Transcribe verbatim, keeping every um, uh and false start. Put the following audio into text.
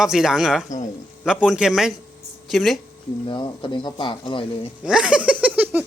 อบสีดังเหรอ ใช่ แล้วปูนเค็มไหม ชิมดิ กินแล้วกระเด็นเข้าปากอร่อยเลย